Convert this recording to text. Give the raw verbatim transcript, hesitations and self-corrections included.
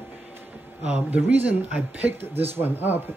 Um, the reason I picked this one up